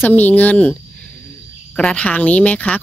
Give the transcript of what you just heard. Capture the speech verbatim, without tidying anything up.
มีเงิน กระถางนี้แม่ค้า